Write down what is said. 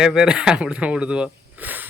பேர் அப்படி தான் விடுதுவோம்.